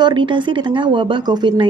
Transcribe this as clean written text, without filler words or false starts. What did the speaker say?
Koordinasi di tengah wabah COVID-19.